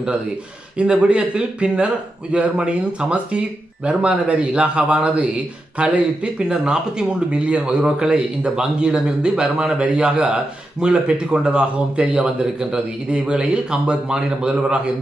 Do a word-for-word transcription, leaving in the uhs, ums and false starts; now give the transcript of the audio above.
இந்த விடயத்தில் பின்னர் ஜெர்மனியின் சமஷ்டி வருமான வரி இலாகாவானது தலையிட்டு பின்னர் நாற்பத்தி மூன்று மில்லியன் யூரோக்களை இந்த வங்கியிடமிருந்து வருமான வரியாக மீள பெற்றுக் கொண்டதாகவும் தெரிய வந்திருக்கின்றது. இதே வேளையில் கம்பர்க் மாநில முதல்வராக இருந்த